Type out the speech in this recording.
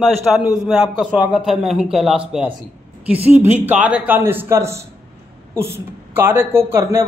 Star news में आपका स्वागत है। मैं हूं कैलाश प्यासी। किसी भी कार्य का निष्कर्ष उस कार्य को करने।